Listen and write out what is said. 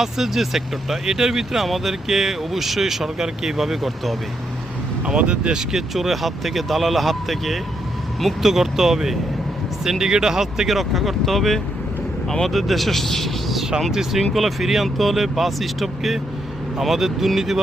বাসের যে সেক্টরটা, এটার ভিতরে আমাদেরকে অবশ্যই সরকারকে এইভাবে করতে হবে। আমাদের দেশকে চোরের হাত থেকে, দালালের হাত থেকে মুক্ত করতে হবে, সিন্ডিকেটের হাত থেকে রক্ষা করতে হবে। আমাদের দেশের শান্তি শৃঙ্খলা ফিরিয়ে আনতে হলে বাস স্টপকে আমাদের দুর্নীতিবাজ।